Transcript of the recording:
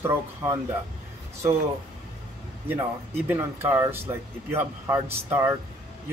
Honda. So, you know, even on cars, like if you have hard start, you